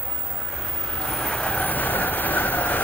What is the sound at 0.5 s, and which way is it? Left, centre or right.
Vehicle, centre.